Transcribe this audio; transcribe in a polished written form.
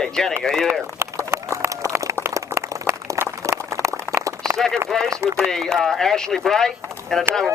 Jenny, are you there? Second place would be Ashley Bright in a time of